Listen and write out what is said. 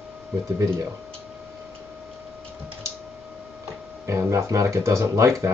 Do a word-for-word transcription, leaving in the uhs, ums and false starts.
with the video. And Mathematica doesn't like that.